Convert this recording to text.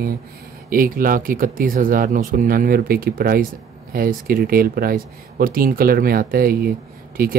हैं। 1,31,999 रुपये की प्राइस है इसकी रिटेल प्राइस, और 3 कलर में आता है ये, ठीक है।